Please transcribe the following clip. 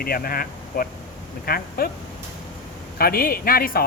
เหลี่ยมนะฮะกดหนึ่งครั้งปุ๊บ คราวนี้หน้าที่